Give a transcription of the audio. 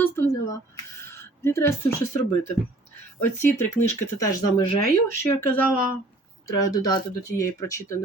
Просто взяла. Мені треба з цим щось робити. Оці три книжки — це теж за межею, що я казала, треба додати до тієї прочитаної.